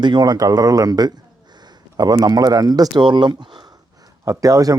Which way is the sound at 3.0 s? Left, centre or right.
Right.